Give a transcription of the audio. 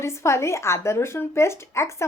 মরিচ ফালি, আদা রসুন পেস্ট 1।